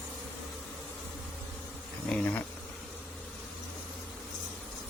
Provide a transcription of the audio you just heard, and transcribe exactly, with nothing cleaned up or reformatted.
นี่นะฮะ